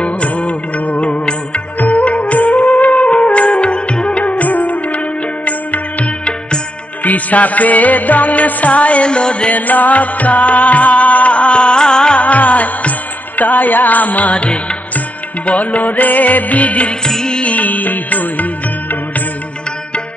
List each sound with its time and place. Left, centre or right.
0.0 s music: left
4.2 s music: left
9.5 s music: left; by 12.2 s centre
12.2 s music: left
17.0 s music: centre
17.4 s music: left